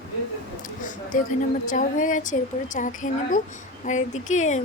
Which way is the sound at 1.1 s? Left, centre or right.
Left.